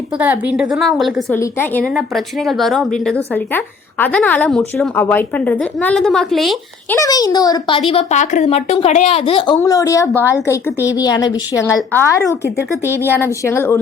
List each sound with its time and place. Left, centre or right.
0.2 s a woman's voice: centre
7.0 s a woman's voice: centre
7.9 s a woman's voice: left
9.6 s a woman's voice: centre